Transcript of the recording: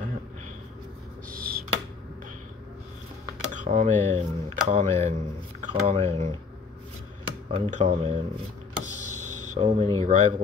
Common, common, common, uncommon. So many rival.